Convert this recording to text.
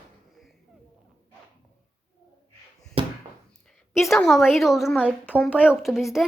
Biz tam havayı doldurmadık. Pompa yoktu bizde.